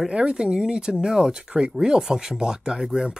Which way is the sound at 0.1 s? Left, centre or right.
Right.